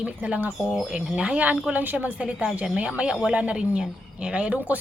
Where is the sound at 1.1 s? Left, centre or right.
Right.